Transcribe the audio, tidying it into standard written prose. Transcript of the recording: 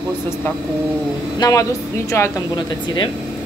Fost ăsta cu... N-am adus nicio altă îmbunătățire.